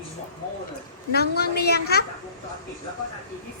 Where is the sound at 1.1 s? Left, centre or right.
Left.